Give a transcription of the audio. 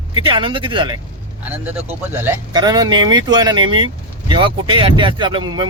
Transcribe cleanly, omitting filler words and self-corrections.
किती आनंद किती झालाय? आनंद तर खूपच झालाय. कारण नेहमी तू आहे ना, नेहमी जेव्हा कुठेही अड्डे असतील आपल्या मुंबई.